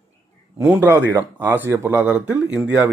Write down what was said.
மூன்றாவது இடம். ஆசிய பொருளாதாரத்தில் இந்தியாவின்.